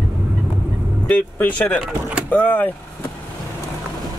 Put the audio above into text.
Dude, appreciate it. Bye.